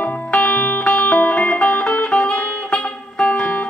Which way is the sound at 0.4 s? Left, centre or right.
Left.